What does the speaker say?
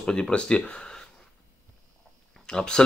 Господи, прости. Абсолютно.